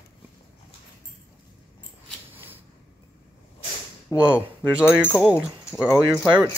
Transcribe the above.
Whoa, there's all your cold, or all your pirate.